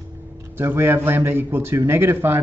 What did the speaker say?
So if we have lambda equal to negative 5